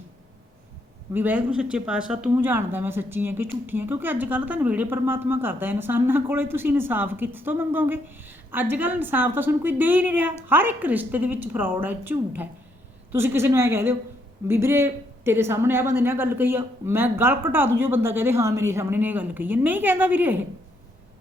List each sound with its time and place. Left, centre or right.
1.1 s speech: centre